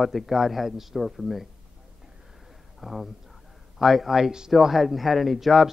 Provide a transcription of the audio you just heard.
That God had in store for me. I still hadn't had any job.